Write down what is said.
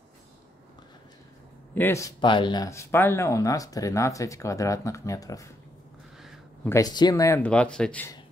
И спальня. Спальня у нас 13 квадратных метров. Гостиная 20.